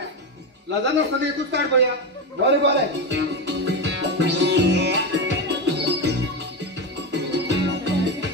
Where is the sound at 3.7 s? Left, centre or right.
Right.